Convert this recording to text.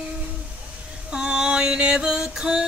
I never come.